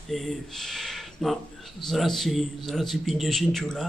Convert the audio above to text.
No, z racji 50 lat.